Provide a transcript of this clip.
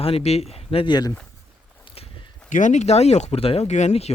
Hani bir ne diyelim? Güvenlik dahi yok burada ya. Güvenlik yok.